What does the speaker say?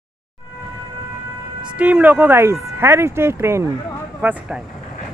Steam loco guys, heritage train first time.